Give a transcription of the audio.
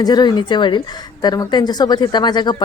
म्हणजे रोहिणीचे वडील. तर मग त्यांच्यासोबत इथं माझ्या गप्पा.